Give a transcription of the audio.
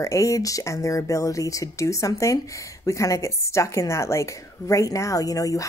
Age and their ability to do something. We kind of get stuck in that, like right now, you know, you